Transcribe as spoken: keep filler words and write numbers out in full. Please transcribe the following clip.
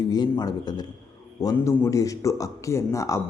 ನೀವು ಏನು ಮಾಡಬೇಕಂದ್ರೆ ಒಂದು ಮುಡಿಯಷ್ಟು ಅಕ್ಕಿಯನ್ನು ಆ.